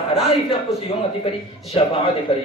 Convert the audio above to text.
زہرائی فیاقپو سی یونگ ن٘تی فری شفاعت فری۔